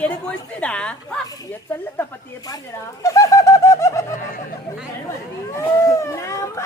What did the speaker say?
எனக்கு வச்சுடா. என் செல்லத்தை பத்தியே பாருடா. நான்.